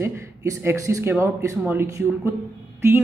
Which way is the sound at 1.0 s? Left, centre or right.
Right.